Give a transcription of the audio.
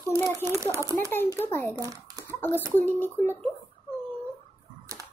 School में रखेंगे तो अपना टाइम कब आएगा? अगर स्कूल ही नहीं खुला तो।